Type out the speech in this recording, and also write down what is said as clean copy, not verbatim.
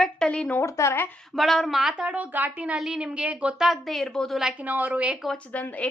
ಅಲ್ಲಿ ನೋಡ್ತಾರೆ, ಬಟ್ ಅವ್ರು ಮಾತಾಡೋ ಧಾಟಿನಲ್ಲಿ ನಿಮಗೆ ಗೊತ್ತಾಗದೆ ಇರ್ಬೋದು. ಲೈಕ್ ಅವರು ಏಕವಚನ.